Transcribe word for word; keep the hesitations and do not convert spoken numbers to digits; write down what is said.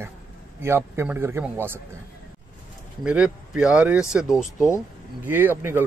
ये आप पेमेंट करके मंगवा सकते हैं। मेरे प्यारे से दोस्तों, ये अपनी गर्ल।